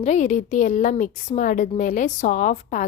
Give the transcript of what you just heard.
ಅಂದರೆ ಈ ರೀತಿ ಎಲ್ಲ ಮಿಕ್ಸ್ ಮಾಡಿದ್ಮೇಲೆ ಸಾಫ್ಟ್.